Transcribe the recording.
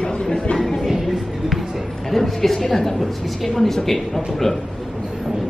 Ada sikit-sikit lah, tak apa. Sikit-sikit pun is okay, no problem.